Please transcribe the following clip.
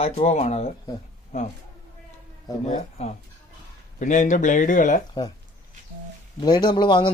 പ്ലാറ്റ്ഫോമാണത്. പിന്നെ അതിന്റെ ബ്ലേഡുകൾ. ബ്ലേഡ് നമ്മൾ വാങ്ങുന്ന.